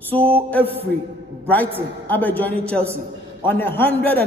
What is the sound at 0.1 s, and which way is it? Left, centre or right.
A man's voice, centre.